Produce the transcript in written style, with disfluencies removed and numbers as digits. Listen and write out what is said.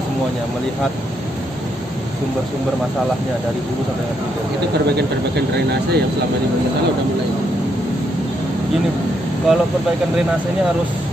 Semuanya melihat sumber-sumber masalahnya dari hulu sampai dengan hilir. Itu perbaikan-perbaikan drainase yang selama ini bermasalah udah mulai. Gini, kalau perbaikan drainase ini harus